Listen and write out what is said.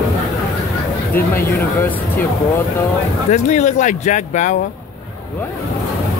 Did my university abroad though. Doesn't he look like Jack Bauer? What?